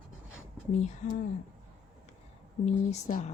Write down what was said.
มี 5 มี